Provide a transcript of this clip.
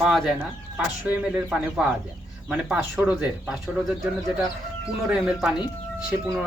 পাওয়া যায় না, 500 ml এর পানিও পাওয়া যায়। মানে 500 রোজের জন্য যেটা 15 ml পানি, সে 15